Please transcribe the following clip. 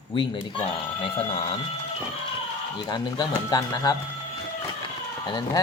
วิ่งเลยดีกว่าในสนาม อีกอันนึงก็เหมือนกันนะครับ อันนั้นแ